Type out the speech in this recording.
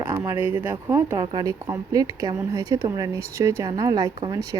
আমার এই যে দেখো তরকারি কমপ্লিট, কেমন হয়েছে তোমরা নিশ্চয়ই জানাও, like comment share.